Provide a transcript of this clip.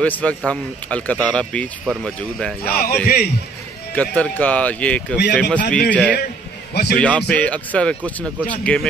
तो इस वक्त हम अलकतारा बीच पर मौजूद हैं। यहाँ पे कतर का ये एक फेमस बीच है। तो यहाँ पे अक्सर कुछ न कुछ गेमें।